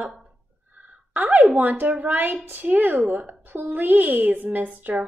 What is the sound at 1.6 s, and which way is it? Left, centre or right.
Speech, right.